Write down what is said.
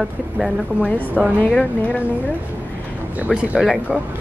Outfit, veanlo como es, todo negro, negro, negro. El bolsito blanco.